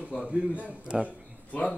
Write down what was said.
Так.